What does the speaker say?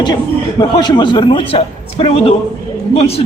Ми хочемо звернутися з приводу.